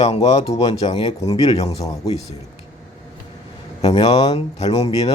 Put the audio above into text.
항과 두 번째 항의 공비를 형성하고 있어요. 이렇게. 그러면 닮은비는